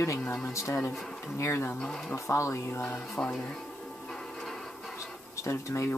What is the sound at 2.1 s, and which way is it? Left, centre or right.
Speech, left.